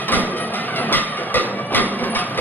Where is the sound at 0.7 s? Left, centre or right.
Left.